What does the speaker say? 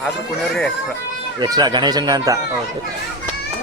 ಆದ್ರೂ ಕುಣಿಯೋರ್ಗೆ extra. Extra ಗಣೇಶಂಗ ಅಂತ.